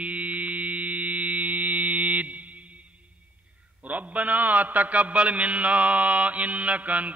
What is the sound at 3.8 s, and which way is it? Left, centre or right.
A man's voice, right.